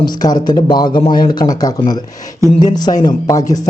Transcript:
സംസ്കാരത്തിന്റെ ഭാഗമായാണ് കണക്കാക്കുന്നത്. ഇന്ത്യൻ സൈന്യം പാകിസ്ഥാൻ.